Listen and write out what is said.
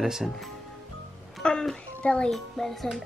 Medicine. Belly medicine.